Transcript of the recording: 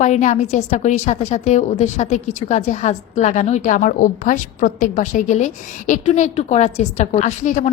পারি না, আমি চেষ্টা করি সাথে সাথে ওদের সাথে কিছু কাজে হাত লাগানো। এটা আমার অভ্যাস, প্রত্যেক বাসায় গেলে একটু না একটু করার চেষ্টা করি। আসলে এটা মনে